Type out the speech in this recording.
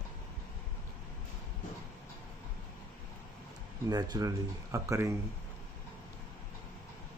Naturally occurring.